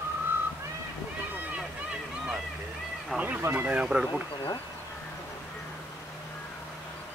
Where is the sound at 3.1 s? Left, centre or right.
Centre.